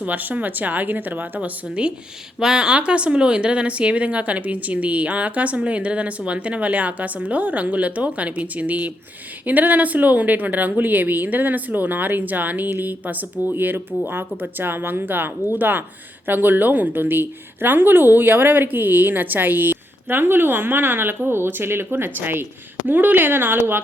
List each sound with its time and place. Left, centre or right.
0.0 s a woman's voice: right
1.4 s a woman's voice: right